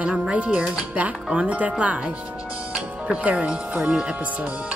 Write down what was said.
And I'm right here back on the deck live, preparing for a new episode.